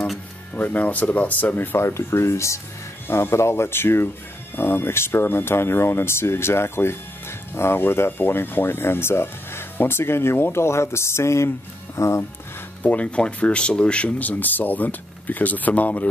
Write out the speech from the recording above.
Right now it's at about 75 degrees, but I'll let you experiment on your own and see exactly where that boiling point ends up. Once again, you won't all have the same boiling point for your solutions and solvent because the thermometer